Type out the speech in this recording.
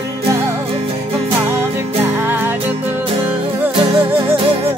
Love from Father God above.